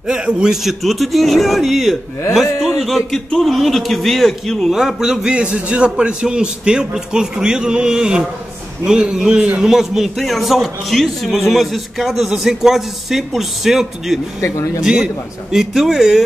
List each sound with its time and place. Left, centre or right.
0.0 s a man's voice: centre
14.4 s speech: left
14.8 s a man's voice: centre